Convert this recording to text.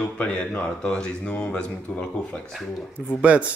Úplně jedno, a do toho říznu, vezmu tu velkou flexu. Vůbec.